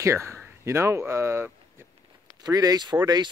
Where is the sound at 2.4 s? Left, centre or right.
Right.